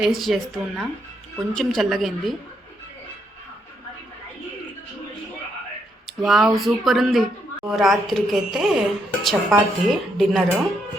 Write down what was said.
Taste చేస్తూ ఉన్నా, కొంచెం చల్లగైంది. వావ్, సూపర్ ఉంది. రాత్రికైతే చపాతి డిన్నరు.